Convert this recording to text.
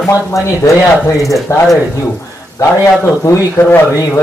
પરમાત્માની દયા થઈ છે તારે જીવ ગાળિયા તો તુંય કરવા 20.